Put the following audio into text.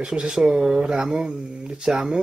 Sullo stesso ramo, diciamo.